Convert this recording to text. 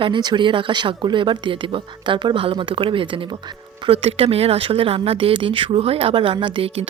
প্যানে ছড়িয়ে রাখা শাকগুলো এবার দিয়ে দিব, তারপর ভালো মতো করে ভেজে নেব। প্রত্যেকটা মেয়ের আসলে রান্না দিয়ে দিন শুরু হয়, আবার রান্না দিয়ে কিন্তু।